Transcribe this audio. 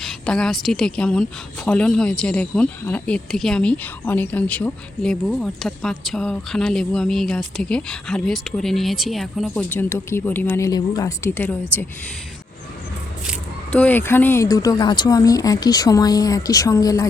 তা গাছটিতে কেমন ফলন হয়েছে দেখুন। আর এর থেকে আমি অনেকাংশ লেবু, অর্থাৎ 5-6খানা লেবু আমি এই গাছ থেকে হারভেস্ট করে নিয়েছি। এখনও পর্যন্ত কী পরিমাণে লেবু গাছটিতে রয়েছে। তো এখানে এই দুটো গাছও আমি একই সময়ে একই সঙ্গে।